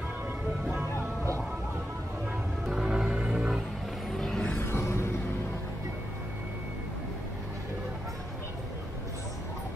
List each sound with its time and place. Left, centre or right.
2.6 s music: centre
4.2 s vehicle: centre
4.6 s music: left